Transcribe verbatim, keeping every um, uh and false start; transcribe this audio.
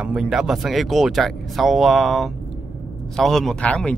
Mình đã bật sang Eco chạy sau uh, sau hơn một tháng mình.